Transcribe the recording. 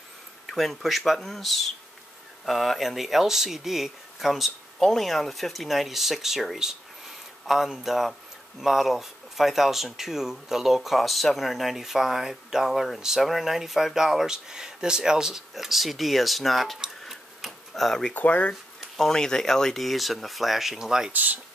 Twin push buttons, and the LCD comes only on the 5096 series. On the model 5002, the low cost $795 and $795, this LCD is not required, only the LEDs and the flashing lights.